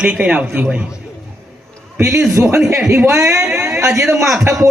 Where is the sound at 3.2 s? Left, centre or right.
Right.